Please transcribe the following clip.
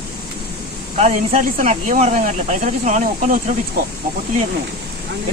కాదు, ఎన్నిసార్లు ఇస్తా నాకు ఏం అర్థం కావట్లేదు. పైసలు ఇస్తున్నావు, ఒక్కరిని వచ్చినట్టు ఇచ్చుకో, మా పొత్తులు ఇయ్యకు నువ్వు.